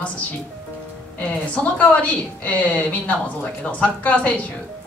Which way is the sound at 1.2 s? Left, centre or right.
Centre.